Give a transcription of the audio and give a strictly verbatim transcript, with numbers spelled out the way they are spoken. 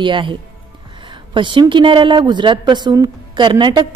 आहे. पश्चिम किनाऱ्याला गुजरातपासून कर्नाटक.